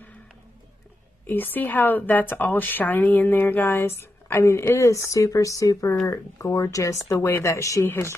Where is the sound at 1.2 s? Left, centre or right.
Left.